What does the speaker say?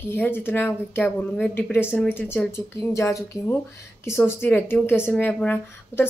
है जितना क्या बोलूँ, मैं डिप्रेशन में इतनी जा चुकी हूँ कि सोचती रहती हूँ कैसे मैं अपना मतलब।